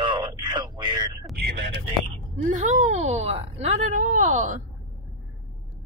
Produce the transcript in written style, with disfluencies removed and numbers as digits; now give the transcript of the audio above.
Oh, it's so weird. Are you mad at me? No, not at all.